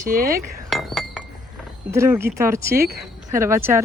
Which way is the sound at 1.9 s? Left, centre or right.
Centre.